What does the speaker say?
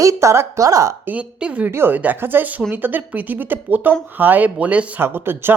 এই তারা কারা? এই একটি ভিডিওয় দেখা যায় সুনিতাদের পৃথিবীতে প্রথম হায় বলে স্বাগত।